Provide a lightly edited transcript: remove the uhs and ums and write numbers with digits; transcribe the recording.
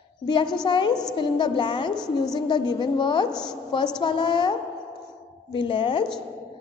B exercise, fill in the blanks using the given words. First वाला है village.